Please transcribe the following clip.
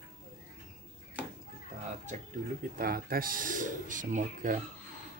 Kita cek dulu, kita tes, semoga.